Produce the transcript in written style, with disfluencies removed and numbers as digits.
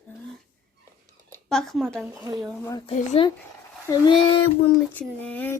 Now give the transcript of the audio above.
Bakmadan koyuyorum arkadaşlar. Ve bunun içine.